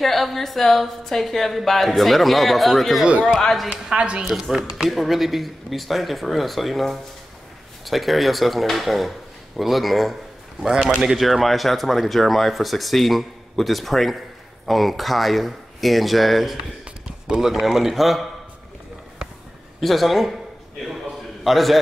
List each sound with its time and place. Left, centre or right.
0.0 s speech: centre
3.8 s speech: centre
10.6 s speech: centre
11.0 s speech: centre
17.6 s speech: centre
19.8 s speech: centre
21.5 s speech: centre